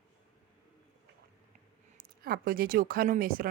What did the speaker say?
આપણું જે ચોખાનું મિશ્રણ.